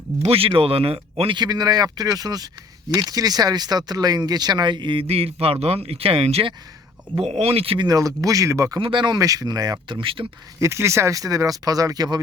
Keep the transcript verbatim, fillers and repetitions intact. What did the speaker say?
Bujili olanı on iki bin lira yaptırıyorsunuz. Yetkili serviste hatırlayın, geçen ay değil pardon iki ay önce bu on iki bin liralık bujili bakımı ben on beş bin liraya yaptırmıştım. Yetkili serviste de biraz pazarlık yapabilirsiniz.